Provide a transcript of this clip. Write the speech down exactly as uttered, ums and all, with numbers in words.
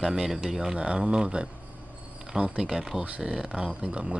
I made a video on that. I don't know if I, I don't think I posted it. I don't think I'm gonna.